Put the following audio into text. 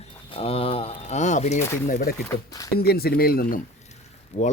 ആ അഭിനയമൊക്കെ ഇന്ന് എവിടെ കിട്ടും? ഇന്ത്യൻ സിനിമയിൽ നിന്നും.